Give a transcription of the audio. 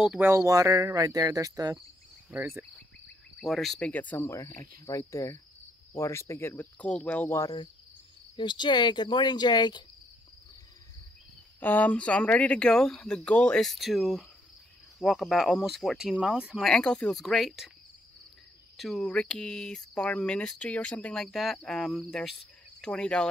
Cold well water right there. There's the, where is it? Water spigot somewhere, right there. Water spigot with cold well water. Here's Jake. Good morning, Jake. So I'm ready to go. The goal is to walk about almost 14 miles. My ankle feels great. To Ricky's Farm Ministry or something like that. There's $20.